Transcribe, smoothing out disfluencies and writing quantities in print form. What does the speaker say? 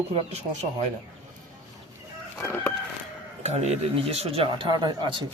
খুব একটা সমস্যা হয় না, কারণ এর নিজস্ব যে আঠাটা আছে।